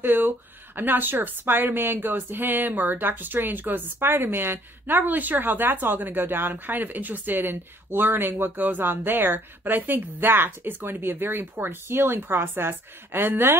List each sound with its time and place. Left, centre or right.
0.0 s speech: right